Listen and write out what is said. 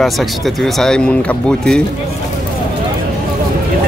Sak sou tèt yo, sa e moun k ap bwote.